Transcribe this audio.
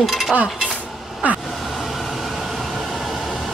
Ah.